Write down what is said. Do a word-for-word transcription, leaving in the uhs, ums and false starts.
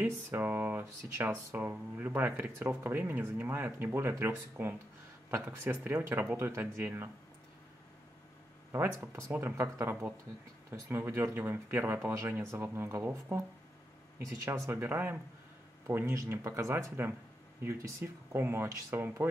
Здесь сейчас любая корректировка времени занимает не более трех секунд, так как все стрелки работают отдельно. Давайте посмотрим, как это работает. То есть мы выдергиваем в первое положение заводную головку и сейчас выбираем по нижним показателям U T C, в каком часовом поясе.